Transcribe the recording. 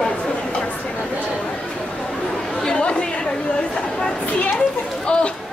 You what? And I realised that I can't see anything. Oh.